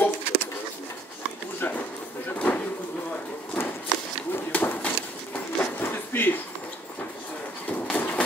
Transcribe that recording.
Уже. Уже. Ты спишь.